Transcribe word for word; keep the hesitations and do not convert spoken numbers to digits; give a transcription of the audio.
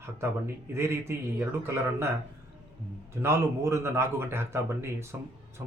ಹಾಕ್ತಾ ಬನ್ನಿ. ಇದೇ ರೀತಿ ಈ ಎರಡು ಕಲರನ್ನು ದಿನಾಲು ಮೂರರಿಂದ ನಾಲ್ಕು ಗಂಟೆ ಹಾಕ್ತಾ ಬನ್ನಿ. ಸಂ.